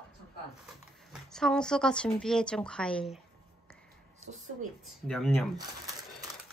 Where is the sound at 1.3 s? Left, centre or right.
Centre.